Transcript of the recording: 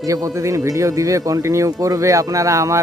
যে প্রতিদিন ভিডিও দিবে, কন্টিনিউ করবে। আপনারা আমার।